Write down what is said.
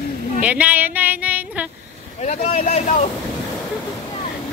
Yan na, yan na, yan na, yan na. Ay, ilaw, ilaw, ilaw.